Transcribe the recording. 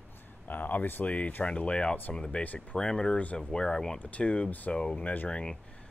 Obviously trying to lay out some of the basic parameters of where I want the tubes, so measuring